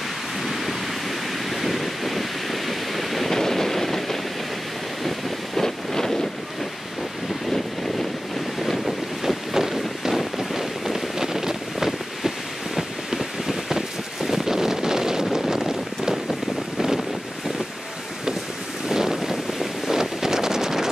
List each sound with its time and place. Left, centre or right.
1.5 s waves: centre
3.3 s a sound: centre
5.6 s wind noise: centre
9.2 s run: centre
12.7 s a sound: centre
14.2 s wind noise: centre
15.3 s a sound: centre
16.3 s wind noise: centre
18.9 s wind noise: centre